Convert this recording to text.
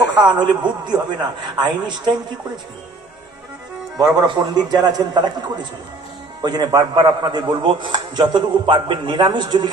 খান, হলে বুদ্ধি হবে না। আইনস্টাইন কি করেছিল? বড় বড় পণ্ডিত যারা আছেন তারা কি করেছিল? ওই জন্য বারবার আপনাদের বলবো, যতটুকু পারবেন নিরামিষ যদি।